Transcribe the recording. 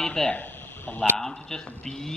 There. Allow them to just be.